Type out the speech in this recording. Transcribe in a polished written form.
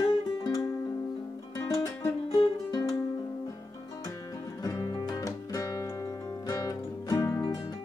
(no speech)